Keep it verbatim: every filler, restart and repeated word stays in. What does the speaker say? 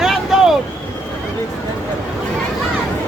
দৌড়।